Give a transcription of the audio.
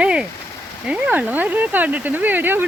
വെള്ളം കണ്ടിട്ടിന് പേടിയാവും.